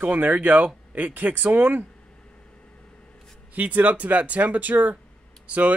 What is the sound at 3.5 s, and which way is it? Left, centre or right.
A man's voice, right.